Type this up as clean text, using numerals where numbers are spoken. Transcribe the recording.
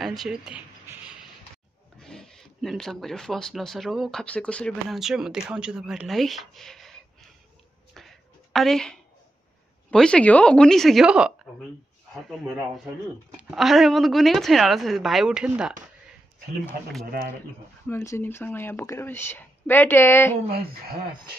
यति निम्साङको चाहिँ फर्स्ट लोसर हो। खाप्से कसरी बनाउँछु म देखाउँछु तपाईँहरूलाई। अरे भइसक्यो, गुनिसक्यो। अरे म त गुनेको छैन होला, भाइ उठ्यो नि त। मैले चाहिँ निम्साङलाई यहाँ बोकेर बसेँ। बेटे।